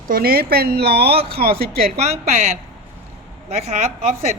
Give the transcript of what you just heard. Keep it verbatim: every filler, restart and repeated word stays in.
ตัวนี้เป็นล้อขอบ สิบเจ็ด กว้าง แปด นะครับ offset.